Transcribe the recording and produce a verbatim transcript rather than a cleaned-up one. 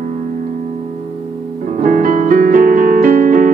(no speech)